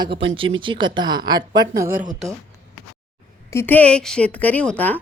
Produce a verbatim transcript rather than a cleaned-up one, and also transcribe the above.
नागपंचमीची कथा. आटपाट नगर होतं. तिथे एक शेतकरी होता.